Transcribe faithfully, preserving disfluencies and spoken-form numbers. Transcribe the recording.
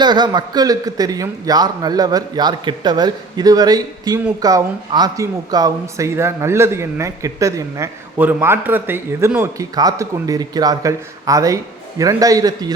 தமிழக மக்களுக்கு தெரியும் யார் நல்லவர், யார் கெட்டவர். இதுவரை திமுகவும் அதிமுகவும் செய்த நல்லது என்ன, கெட்டது என்ன, ஒரு மாற்றத்தை எதிர்நோக்கி காத்து கொண்டிருக்கிறார்கள். அதை இரண்டாயிரத்தி.